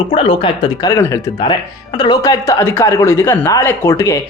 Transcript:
ಕೂಡ ಲೋಕಾಯುಕ್ತ ಅಧಿಕಾರಿಗಳು ಹೇಳ್ತಿದ್ದಾರೆ. ಅಂದ್ರೆ ಲೋಕಾಯುಕ್ತ ಅಧಿಕಾರಿಗಳು ಇದೀಗ ನಾಳೆ ಕೋರ್ಟ್ಗೆ